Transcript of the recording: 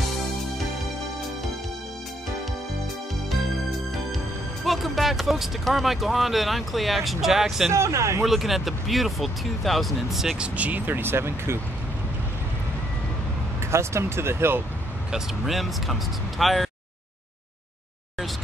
Welcome back, folks, to Carmichael Honda, and I'm Clay Action Jackson. So nice. And we're looking at the beautiful 2006 G37 Coupe. Custom to the hilt, custom rims, custom tires,